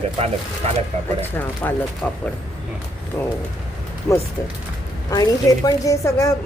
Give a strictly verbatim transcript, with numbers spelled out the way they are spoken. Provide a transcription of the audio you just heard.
पालक पालक पापड आहे. अच्छा, पालक पापड. हं. हो, मस्त. आणि हे पण जे सगळं.